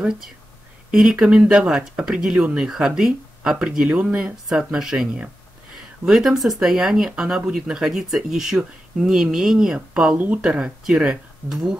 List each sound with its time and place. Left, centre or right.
0.9 s speech: centre
10.1 s speech: right
10.4 s speech: centre